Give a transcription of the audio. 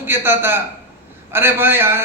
કહેતા હતા, અરે ભાઈ, આ.